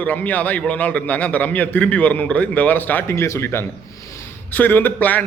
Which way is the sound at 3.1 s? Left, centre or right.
Left.